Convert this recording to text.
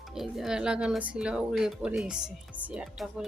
এই জায়গায় লাগানো ছিল, উড়ে পড়ে গেছে চেয়ারটা পড়ে।